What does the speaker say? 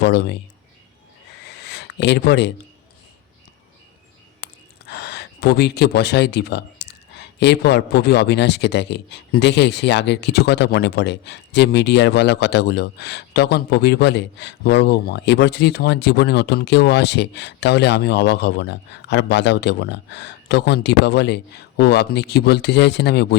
বড় মেয়ে। এরপরে প্রবীরকে বসায় দীপা। এরপর প্রবীর অবিনাশকে দেখে, দেখে সেই আগের কিছু কথা মনে পড়ে যে মিডিয়ার বলা কথাগুলো। তখন প্রবীর বলে, বড় বৌমা, এবার যদি তোমার জীবনে নতুন কেউ আসে তাহলে আমি অবাক হব না আর বাধাও দেব না। তখন দীপা বলে, ও আপনি কি বলতে চাইছেন আমি।